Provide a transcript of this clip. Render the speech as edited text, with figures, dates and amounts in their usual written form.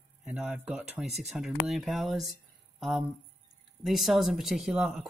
And I've got 2600 milliamp hours. These cells in particular are